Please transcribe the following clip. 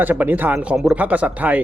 ราชปณิธานของบุรพกษัตริย์ไทย